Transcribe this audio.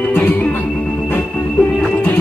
(no speech)